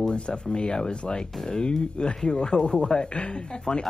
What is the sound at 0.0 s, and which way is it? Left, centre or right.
Speech, left.